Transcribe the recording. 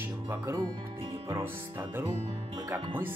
Вокруг ты не просто друг, мы как мы.